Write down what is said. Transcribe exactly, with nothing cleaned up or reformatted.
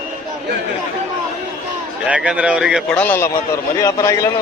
ಯಾಕಂದ್ರೆ ಅವರಿಗೆ ಕೊಡಲ್ಲ ಮತ್ತೆ ಅವ್ರು ಮರಿ ವ್ಯಾಪಾರ ಆಗಿಲ್ಲ.